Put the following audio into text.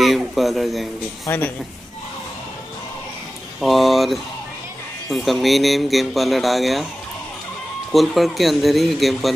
Game parlour जाएंगे। হয় নেকি? और उनका main M game parlour आ गया। कोल पार्क के अंदर ही गेम पार्लर।